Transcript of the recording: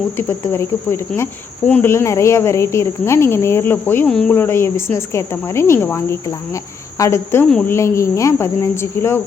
110 வரைக்கும் போயிருக்குங்க. பூண்டில் நிறையா வெரைட்டி இருக்குங்க. நீங்கள் நேரில் போய் உங்களுடைய பிஸ்னஸ்க்கு ஏற்ற மாதிரி நீங்கள் வாங்கிக்கலாங்க. அடுத்து முள்ளங்கிங்க 15 கிலோ.